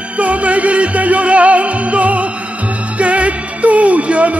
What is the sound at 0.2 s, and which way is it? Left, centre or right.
Music, right.